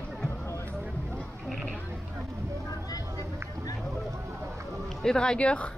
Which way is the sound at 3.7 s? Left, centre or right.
Centre.